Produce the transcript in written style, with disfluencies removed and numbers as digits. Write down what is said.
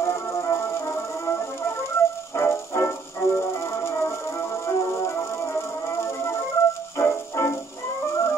(no speech)